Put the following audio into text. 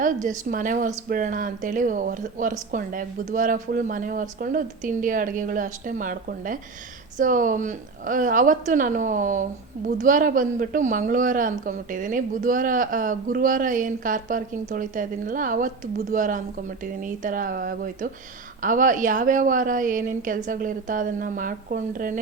Just ಮನೆ ಒರೆಸ್ಬಿಡೋಣ ಅಂತೇಳಿ ಒರೆಸ್ಕೊಂಡೆ. ಬುಧವಾರ ಫುಲ್ ಮನೆ ಒರೆಸ್ಕೊಂಡು ತಿಂಡಿ ಅಡುಗೆಗಳು ಅಷ್ಟೇ ಮಾಡಿಕೊಂಡೆ. ಸೊ ಅವತ್ತು ನಾನು ಬುಧವಾರ ಬಂದುಬಿಟ್ಟು ಮಂಗಳವಾರ ಅಂದ್ಕೊಂಬಿಟ್ಟಿದ್ದೀನಿ. ಬುಧವಾರ ಗುರುವಾರ ಏನು ಕಾರ್ ಪಾರ್ಕಿಂಗ್ ತೊಳಿತಾ ಇದ್ದೀನಲ್ಲ, ಅವತ್ತು ಬುಧವಾರ ಅಂದ್ಕೊಂಬಿಟ್ಟಿದ್ದೀನಿ. ಈ ಥರ ಆಗೋಯಿತು. ಯಾವ್ಯಾವ ವಾರ ಏನೇನು ಕೆಲಸಗಳಿರುತ್ತೋ ಅದನ್ನು ಮಾಡಿಕೊಂಡ್ರೇ.